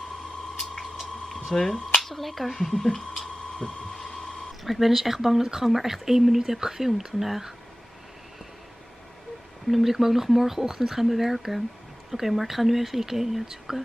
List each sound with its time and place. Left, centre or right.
1.5 s speech: left
2.0 s speech: centre
3.5 s a sound: centre
4.6 s speech: centre
9.7 s speech: centre